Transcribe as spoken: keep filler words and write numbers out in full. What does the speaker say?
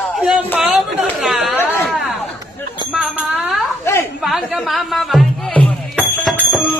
என் மாமனாரா? மாமா, வாங்க மாமா வாங்க.